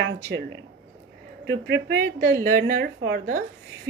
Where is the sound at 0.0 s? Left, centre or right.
Right.